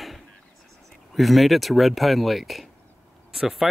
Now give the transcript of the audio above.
We've made it to Redpine Lake. So